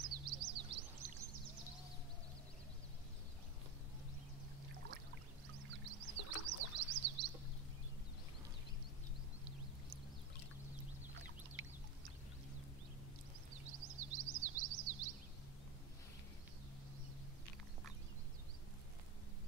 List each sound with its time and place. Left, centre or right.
0.0 s bird: right
5.7 s music: right
13.5 s bird vocalization: right